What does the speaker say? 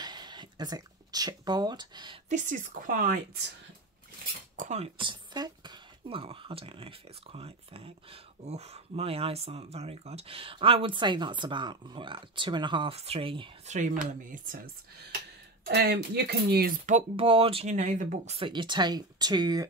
Is it chipboard? This is quite thick. Well, I don't know if it's quite thick. Oof, my eyes aren't very good. I would say that's about 2.5, 3 millimeters. You can use bookboard, you know, the books that you take to